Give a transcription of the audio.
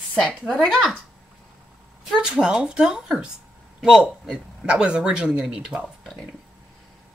Set that I got for $12. Well, that was originally going to be 12, but anyway.